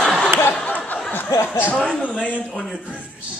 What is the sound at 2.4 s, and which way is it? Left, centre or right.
Speech, centre.